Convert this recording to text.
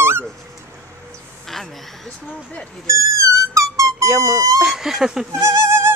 Little bit. Just a little bit, he did. Yawmuiq.